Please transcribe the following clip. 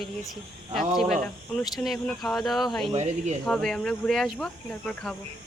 বেরিয়েছি রাত্রিবেলা। অনুষ্ঠানে এখনো খাওয়া দাওয়া হয়নি, হবে, আমরা ঘুরে আসবো, তারপর খাবো।